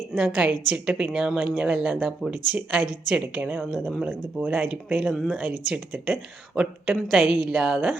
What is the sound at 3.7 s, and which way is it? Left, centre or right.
Speech, centre.